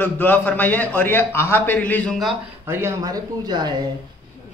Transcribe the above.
लोग दुआ फरमाइए। और ये आहा पे रिलीज होगा और ये हमारे पूजा है।